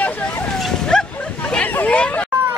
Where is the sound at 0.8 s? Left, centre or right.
Centre.